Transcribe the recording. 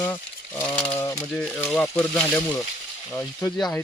म्हणजे वापर झाल्यामुळं इथं जे आहे.